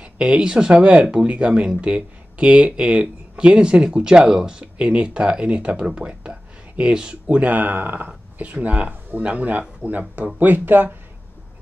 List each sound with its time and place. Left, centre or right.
0.0 s speech: centre; by 8.1 s right
8.4 s speech: right